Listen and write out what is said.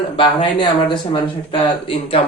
বাহরাইনে আমার দেশের মানুষ একটা ইনকাম।